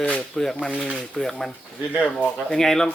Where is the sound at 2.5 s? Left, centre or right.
Centre.